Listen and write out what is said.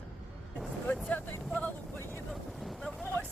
З 20-ї палуби їду на.